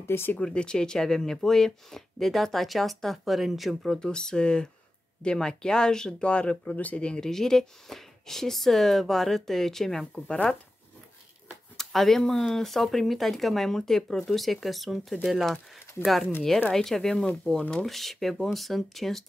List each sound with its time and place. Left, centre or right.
0.0 s speech: left
0.4 s speech: centre
10.1 s speech: centre
11.7 s speech: centre
16.7 s speech: centre